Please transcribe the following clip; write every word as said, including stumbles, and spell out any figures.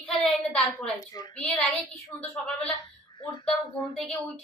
এখানে এনে দাঁড় করাইছো। বিয়ের আগে কি সুন্দর সকালবেলা উঠতাম, ঘুম থেকে উঠে।